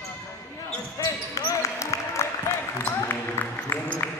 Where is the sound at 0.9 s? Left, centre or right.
Left.